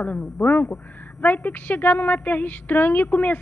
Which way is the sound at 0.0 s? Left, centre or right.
Left.